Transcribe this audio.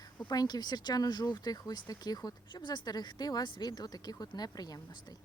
Опеньків сірчано-жовтих, ось таких от, щоб застерегти вас від отаких от неприємностей.